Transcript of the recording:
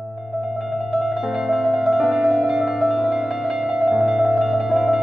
(no speech)